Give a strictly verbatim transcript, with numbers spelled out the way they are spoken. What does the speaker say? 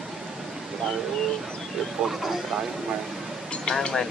ក្តៅអូកូនក្តៅមែន។ ឡើងមែន។